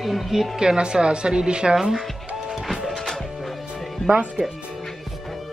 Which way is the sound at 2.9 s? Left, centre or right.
Centre.